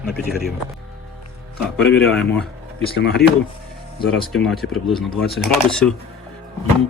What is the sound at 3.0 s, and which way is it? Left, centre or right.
Speech, left.